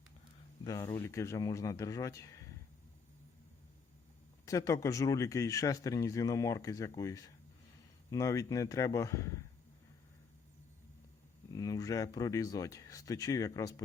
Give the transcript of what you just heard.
Да, ролики вже можна держати. Це також ролики із шестерні з іномарки з якоїсь. Навіть не треба, ну, вже прорізати. Сточив якраз по.